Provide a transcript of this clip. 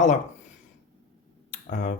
Е,